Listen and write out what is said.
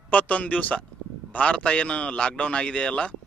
21 ದಿವಸ ಭಾರತ ಏನು ಲಾಕ್ಡೌನ್ ಆಗಿದೆಯಲ್ಲ.